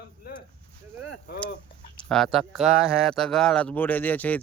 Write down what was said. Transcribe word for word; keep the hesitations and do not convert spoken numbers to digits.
आता काय आहे, आता गाळात बुड्या द्यायच्या.